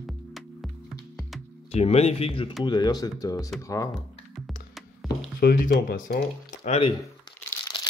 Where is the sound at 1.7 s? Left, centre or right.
Left.